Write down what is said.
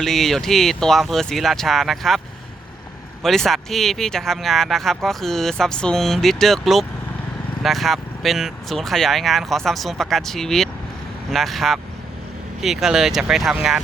รีอยู่ที่ตัวอำเภอศรีราชานะครับ บริษัทที่พี่จะทำงานนะครับก็คือ Samsung Leader Group นะครับ เป็นศูนย์ขยายงานของซัมซุงประกันชีวิต นะครับ พี่ก็เลยจะไปทำงาน